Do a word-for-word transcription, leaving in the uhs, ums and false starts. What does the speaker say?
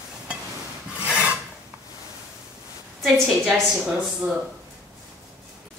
再切一点西红柿。